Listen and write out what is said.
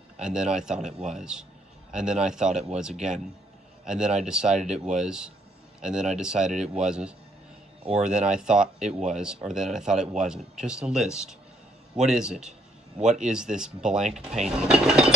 And then I thought it was. And then I thought it was again. And then I decided it was. And then I decided it wasn't. Or then I thought it was. Or then I thought it wasn't. Just a list. What is it? What is this blank painting?